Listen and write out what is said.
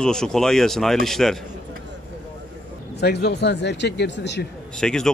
Olsun, kolay gelsin, hayırlı işler. 8-9 tanesi erkek, gerisi dişi. 8.